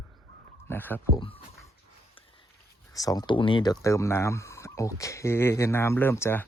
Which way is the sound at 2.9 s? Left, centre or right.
Centre.